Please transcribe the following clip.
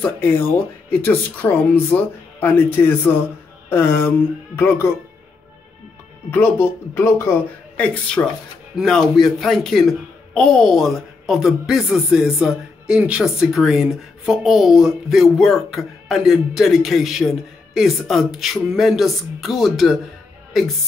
Ale, it is Crumbs, and it is Gloco Extra. Now we are thanking all of the businesses in Chester Green for all their work and their dedication. It's a tremendous good